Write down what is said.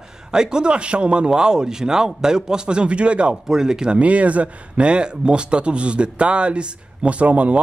Aí quando eu achar o manual original, daí eu posso fazer um vídeo legal, pôr ele aqui na mesa, né, mostrar todos os detalhes, mostrar o manual.